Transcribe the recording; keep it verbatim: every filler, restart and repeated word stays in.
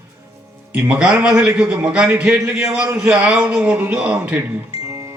એ મકાન માથે લખ્યું કે મકાનની ઠેઠ લગી અમારું છે, આવડું મોટું જો આમ ઠેઠ ગયું.